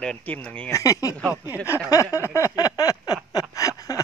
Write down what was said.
เดินจิ้มตรงนี้ไงรอบแถวเนี้ย